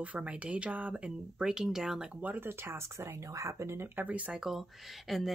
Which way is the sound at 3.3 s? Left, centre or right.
Right.